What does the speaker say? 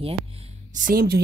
है। सेम जो।